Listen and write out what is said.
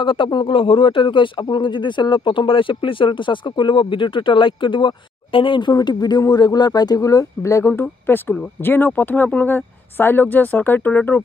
আগত আপোনালোকলৈ সৰু এটা ৰিকুৱেষ্ট, আপোনালোকে যদি চেনেলত প্ৰথমবাৰ আহিছে, প্লিজ চেনেলটো ছাবস্ক্ৰাইব কৰি ল'ব, ভিডিঅ'টো এটা লাইক কৰি দিব। এনে ইনফৰ্মেটিভ ভিডিঅ' মোৰ ৰেগুলাৰ পাই থাকিবলৈ বেল আইকনটো প্ৰেছ কৰিব। যিয়ে নহওক, প্ৰথমে আপোনালোকে চাই লওক যে চৰকাৰী টয়লেটৰ।